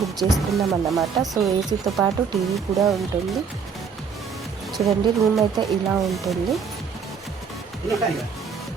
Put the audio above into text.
Book చేసుకున్నాం అన్నమాట. So ఏసీతో పాటు టీవీ కూడా ఉంటుంది. చూడండి, రూమ్ అయితే ఇలా ఉంటుంది.